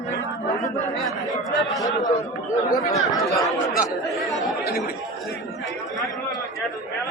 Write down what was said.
தண்ணி குடி.